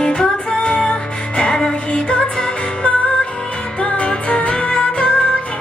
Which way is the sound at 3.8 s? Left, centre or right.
Left.